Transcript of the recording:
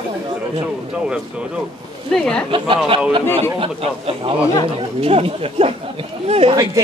Want zo'n touw heb ik nooit ook. Nee, hè? Normaal houden we aan de onderkant van de vlag. Nee.